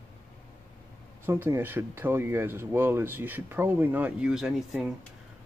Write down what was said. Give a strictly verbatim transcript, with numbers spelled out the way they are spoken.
Something I should tell you guys as well is you should probably not use anything.